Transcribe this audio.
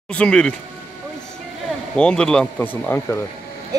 Musun Beril? Aşırı. Wonderland'tasın Ankara.